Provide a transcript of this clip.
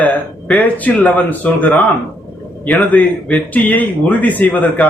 பேச்சில் அவன் சொல்கிறான், எனது வெற்றியை உறுதி செய்வதற்காக.